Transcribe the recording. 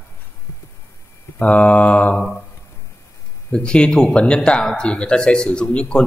Khi thụ phấn nhân tạo thì người ta sẽ sử dụng những côn.